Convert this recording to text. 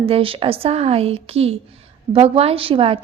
संदेश असा आहे की भगवान शिवाच्या.